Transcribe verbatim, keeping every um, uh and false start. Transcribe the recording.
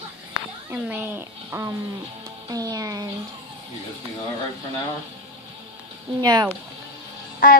And my, um, and... You guys being all right for an hour? No. I